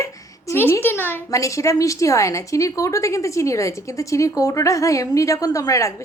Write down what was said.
চিনি মিষ্টি নয়। মানে সেটা মিষ্টি হয় না। চিনির কৌটোতে কিন্তু চিনি রয়েছে, কিন্তু চিনির কৌটোটা এমনি যখন তোমরা রাখবে।